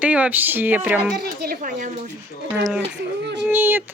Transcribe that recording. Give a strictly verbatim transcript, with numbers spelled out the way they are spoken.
Ты вообще прям. Держи телефон, я можу. М, Нет.